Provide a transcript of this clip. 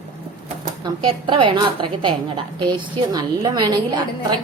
നമുക്ക് എത്ര വേണോ അത്രയ്ക്ക് തേങ്ങ ഇടാം. ടേസ്റ്റ് നല്ല വേണമെങ്കിൽ അത്രയ്ക്ക്.